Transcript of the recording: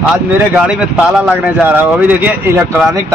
आज मेरे गाड़ी में ताला लगने जा रहा है। अभी देखिए इलेक्ट्रॉनिक।